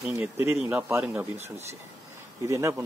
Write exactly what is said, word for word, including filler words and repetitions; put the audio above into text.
நீங்கள் தெரியுறீங்களா பாருங்க அப்படின்னு சொல்லிச்சு. இது என்ன பண்ணு.